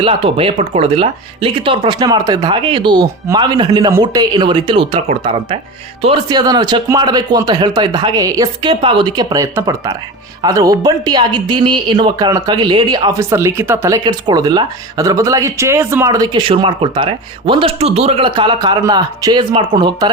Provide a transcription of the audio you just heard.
ಅಥವಾ ಭಯ ಪಟ್ಕೊಳ್ಳೋದಿಲ್ಲ. ಲಿಖಿತ ಅವ್ರು ಪ್ರಶ್ನೆ ಮಾಡ್ತಾ ಇದ್ದ ಹಾಗೆ ಇದು ಮಾವಿನ ಹಣ್ಣಿನ ಮೂಟೆ ಎನ್ನುವ ರೀತಿಯಲ್ಲಿ ಉತ್ತರ ಕೊಡ್ತಾರಂತೆ. ತೋರಿಸಿ ಅದನ್ನು ಚೆಕ್ ಮಾಡಬೇಕು ಅಂತ ಹೇಳ್ತಾ ಇದ್ದ ಹಾಗೆ ಎಸ್ಕೇಪ್ ಆಗೋದಕ್ಕೆ ಪ್ರಯತ್ನ ಪಡ್ತಾರೆ. ಆದರೆ ಒಬ್ಬಂಟಿ ಆಗಿದ್ದೀನಿ ಎನ್ನುವ ಕಾರಣಕ್ಕಾಗಿ ಲೇಡಿ ಆಫೀಸರ್ ಲಿಖಿತ ತಲೆ ಕೆಡಿಸ್ಕೊಳ್ಳೋದಿಲ್ಲ. ಅದರ ಬದಲಾಗಿ ಚೇಸ್ ಮಾಡೋದಕ್ಕೆ ಶುರು ಮಾಡ್ಕೊಳ್ತಾರೆ. ಒಂದಷ್ಟು ದೂರಗಳ ಕಾಲ ಕಾರನ್ನ ಚೇಸ್ ಮಾಡ್ಕೊಂಡು ಹೋಗ್ತಾರೆ.